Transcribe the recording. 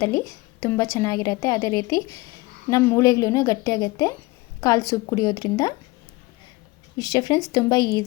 ತುಂಬ ಚೆನ್ನಾಗಿರುತ್ತೆ. ಅದೇ ರೀತಿ ನಮ್ಮ ಮೂಳೆಗಳೂ ಗಟ್ಟಿಯಾಗುತ್ತೆ ಕಾಲು ಸೂಪ್ ಕುಡಿಯೋದ್ರಿಂದ. ಇಷ್ಟೇ ಫ್ರೆಂಡ್ಸ್, ತುಂಬ ಈಸಿ.